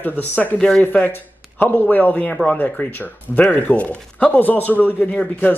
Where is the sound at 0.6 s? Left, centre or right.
Centre.